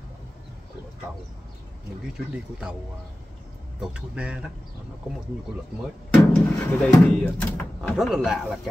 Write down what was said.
Của tàu, những cái chuyến đi của tàu tuna đó, nó có một nhiều cái luật mới. Bên đây thì rất là lạ là.